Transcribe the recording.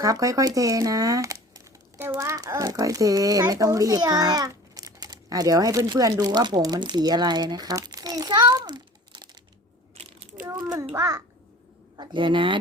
ครับ ค่อยๆเทนะ แต่ว่าเออ ค่อยๆเทไม่ต้องรีบครับ เดี๋ยวให้เพื่อนๆดูว่าผงมันสีอะไรนะครับ สีส้ม ดูเหมือนว่า เดี๋ยวนะ